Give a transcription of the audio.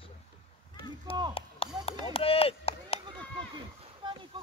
Niko! Dobrze jest! Do niego doskoczyć!